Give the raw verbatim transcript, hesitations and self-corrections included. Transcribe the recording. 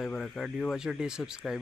Wabarakatuh. Do watch it, subscribe.